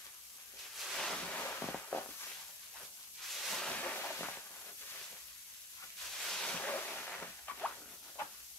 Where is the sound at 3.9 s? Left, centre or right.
Left.